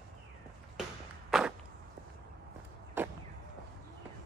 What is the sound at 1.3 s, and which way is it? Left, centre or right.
Walk, centre.